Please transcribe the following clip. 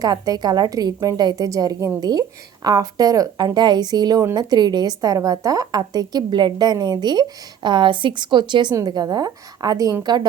అత్తయ్యకి అలా ట్రీట్మెంట్ అయితే జరిగింది. ఆఫ్టర్ అంటే ఐసీయూలో ఉన్న 3 డేస్ తర్వాత అత్తయ్యకి బ్లడ్ అనేది 6కి వచ్చేసింది కదా, అది ఇంకా.